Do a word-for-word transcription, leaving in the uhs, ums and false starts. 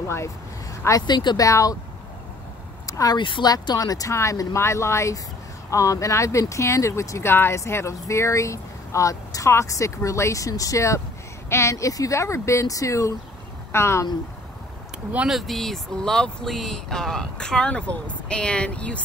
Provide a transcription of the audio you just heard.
Life. I think about, I reflect on a time in my life, um, and I've been candid with you guys, I had a very uh, toxic relationship. And if you've ever been to um, one of these lovely uh, carnivals and you've